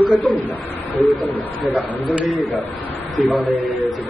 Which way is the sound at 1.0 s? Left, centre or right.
Right.